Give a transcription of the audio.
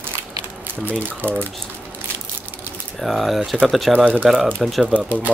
The main cards. Check out the channel. I got a bunch of Pokemon.